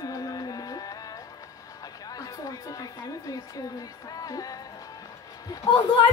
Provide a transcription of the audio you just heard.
What am I gonna do? Axel Watson FM is literally gonna crack me. Although I